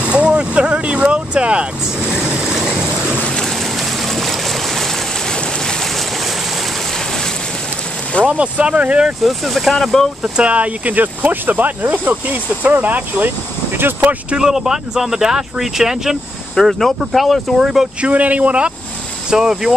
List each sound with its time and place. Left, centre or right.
0.0 s vehicle: right
2.1 s stream: centre
3.3 s stream: centre
7.0 s a sound: centre
8.3 s speech: right
9.2 s speech: centre
10.2 s speech: right
14.3 s speech: centre
16.5 s speech: centre
17.6 s speech: centre
18.0 s speech: right
19.3 s speech: centre